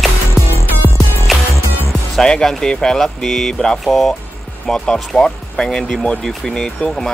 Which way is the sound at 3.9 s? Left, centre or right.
Centre.